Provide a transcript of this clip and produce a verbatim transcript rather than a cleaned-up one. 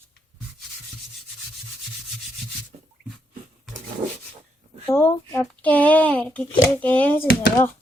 또 얇게 이렇게 길게 해주세요.